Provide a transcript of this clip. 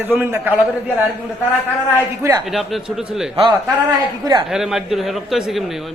জমিন কালা করে দিয়ে আর তারা তারা রায় কি কইরা? এটা আপনার ছোট ছেলে? হ্যাঁ, তারা রায় কি কইরা? হ্যাঁ, মার ধরে রক্ত হয়েছে কেমনে?